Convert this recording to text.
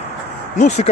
Ну,